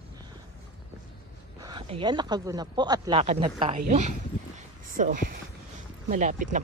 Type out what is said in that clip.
Ayan, nakago na po at lakad na tayo. So, malapit na.